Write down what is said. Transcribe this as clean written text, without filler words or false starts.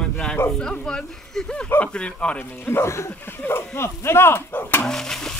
Drága ég. Szabad. Akkor én arra megyek. Na! Na!